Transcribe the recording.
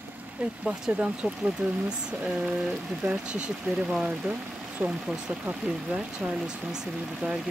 Evet, bahçeden topladığımız biber çeşitleri vardı. Son posta kapya biber, Charleston sivri biber gibi.